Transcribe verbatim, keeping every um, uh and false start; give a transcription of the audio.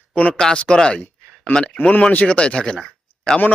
কোনো কাজ করাই মানে মন মানসিকতাই থাকে না। এমন।